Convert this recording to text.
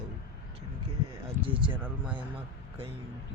કેમકે આ જે ચેનલમાં એમાં કંઈ.